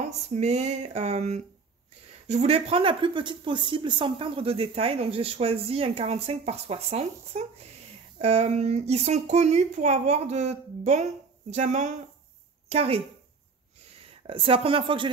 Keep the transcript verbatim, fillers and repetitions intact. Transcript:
Mais euh, je voulais prendre la plus petite possible sans perdre de détails. Donc j'ai choisi un quarante-cinq par soixante. Euh, ils sont connus pour avoir de bons diamants carrés. C'est la première fois que je